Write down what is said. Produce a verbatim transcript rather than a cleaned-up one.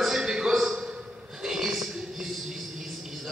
Because he's, he's, he's, he's, he's.